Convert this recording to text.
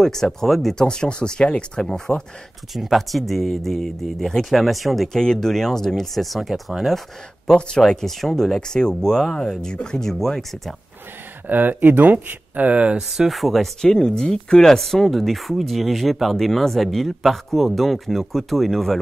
Et que ça provoque des tensions sociales extrêmement fortes. Toute une partie des réclamations des cahiers de doléances de 1789 porte sur la question de l'accès au bois, du prix du bois, etc. Et donc, ce forestier nous dit que la sonde des fouilles dirigée par des mains habiles parcourt donc nos coteaux et nos vallons.